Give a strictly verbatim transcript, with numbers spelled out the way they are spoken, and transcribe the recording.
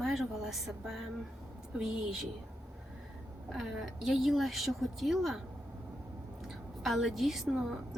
Обмежувала себе в їжі. Е, Я їла, що хотіла, але дійсно.